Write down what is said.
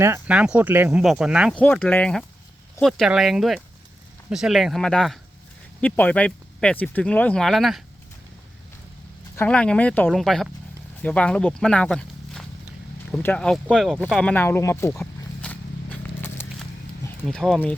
เนี่ยน้ำโคตรแรงผมบอกก่อนน้ำโคตรแรงครับ โคตรจะแรงด้วย ไม่ใช่แรงธรรมดา นี่ปล่อยไป80ถึง100หัวแล้วนะ ข้างล่างยังไม่ได้ต่อลงไปครับ เดี๋ยววางระบบมะนาวก่อน ผมจะเอากล้วยออกแล้วก็เอามะนาวลงมาปลูกครับ มีท่อมี